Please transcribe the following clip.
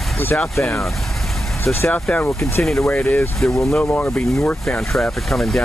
Southbound. So southbound will continue the way it is. There will no longer be northbound traffic coming down.